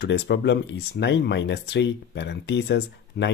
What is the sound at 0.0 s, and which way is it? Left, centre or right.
Speech, left.